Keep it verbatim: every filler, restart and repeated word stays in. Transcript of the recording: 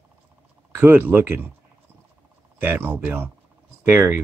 Good looking Batmobile. Very,